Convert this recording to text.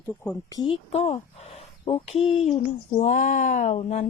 ทุกคนพริกก็ โอเคอยู่นะว้าวนั่น